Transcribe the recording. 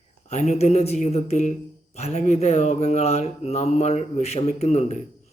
അനുദിന ജീവിതത്തിൽ പലവിധ രോഗങ്ങളാൽ നമ്മൾ വിഷമിക്കുന്നുണ്ട്.